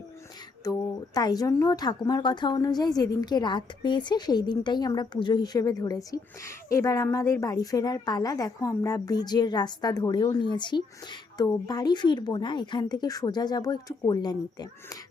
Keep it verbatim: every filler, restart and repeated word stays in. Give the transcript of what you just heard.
তো তাই জন্য ঠাকুমার কথা অনুযায়ী যেদিনকে রাত পেয়েছে সেই দিনটাই আমরা পুজো হিসেবে ধরেছি। এবার আমাদের বাড়ি ফেরার পালা। দেখো আমরা ব্রিজের রাস্তা ধরেও নিয়েছি। তো বাড়ি ফিরবো না, এখান থেকে সোজা যাব একটু কল্যাণীতে।